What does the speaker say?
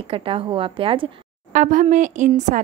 कटा हुआ प्याज। अब हमें इन सारे